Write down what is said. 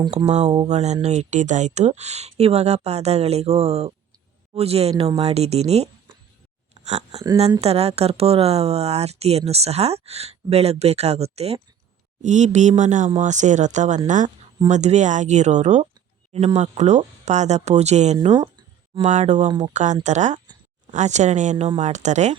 ಕುಂಕುಮ ಹೂಗಳನ್ನು ಇಟ್ಟಿದ್ದಾಯಿತು. ಇವಾಗ ಪಾದಗಳಿಗೂ ಪೂಜೆಯನ್ನು ಮಾಡಿದ್ದೀನಿ. ನಂತರ ಕರ್ಪೂರ ಆರತಿಯನ್ನು ಸಹ ಬೆಳಗಬೇಕಾಗುತ್ತೆ. ಈ ಭೀಮನ ಅಮಾವಾಸ್ಯೆ ವ್ರತವನ್ನು ಮದುವೆ ಆಗಿರೋರು ಹೆಣ್ಮಕ್ಳು ಪಾದ ಪೂಜೆಯನ್ನು ಮಾಡುವ ಮುಖಾಂತರ ಆಚರಣೆಯನ್ನು ಮಾಡ್ತಾರೆ.